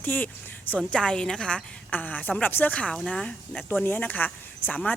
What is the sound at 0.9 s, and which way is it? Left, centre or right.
A woman's voice, centre.